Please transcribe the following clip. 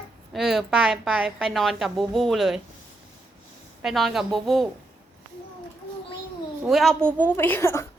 เออ ไปไปไปนอนกับบูบูเลย ไปนอนกับบูบู บูบูไม่มี อุ้ยเอาบูบูไป